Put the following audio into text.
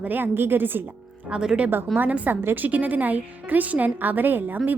അവരെ അംഗീകരിച്ചില്ല. അവരുടെ ബഹുമാനം സംരക്ഷിക്കുന്നതിനായി കൃഷ്ണൻ അവരെയെല്ലാം